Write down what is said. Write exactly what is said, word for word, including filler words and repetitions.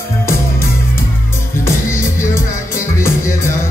To keep you rocking with your dance.